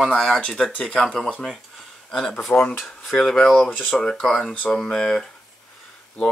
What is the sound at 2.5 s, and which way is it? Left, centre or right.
Speech, centre.